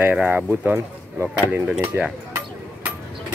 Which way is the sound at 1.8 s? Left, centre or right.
Right.